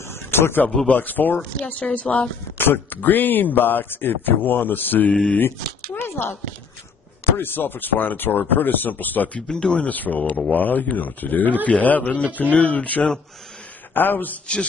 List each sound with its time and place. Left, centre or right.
0.1 s a sound: left
0.8 s speech: left
2.6 s speech: left
5.1 s speech: centre
5.4 s speech: left
7.3 s speech: left
9.5 s speech: centre; by 14.3 s left